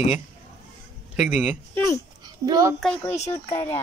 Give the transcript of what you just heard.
फेंक देंगे। नहीं, ब्लॉग का ही कोई शूट कर रहा।